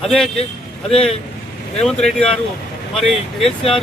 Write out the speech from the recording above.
అదే రేవంత్ రెడ్డి గారు మరి కేసీఆర్.